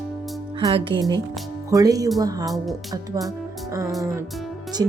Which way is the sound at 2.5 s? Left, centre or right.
Centre.